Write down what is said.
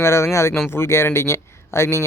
வராதுங்க. அதுக்கு நம்ம ஃபுல் கேரண்டிங்க. அதுக்கு நீங்கள்.